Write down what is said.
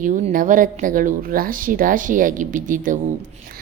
ನವರತ್ನಗಳು ರಾಶಿ ರಾಶಿಯಾಗಿ ಬಿದ್ದಿದ್ದವು.